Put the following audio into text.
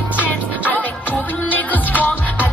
Chance. I like proving niggas wrong. I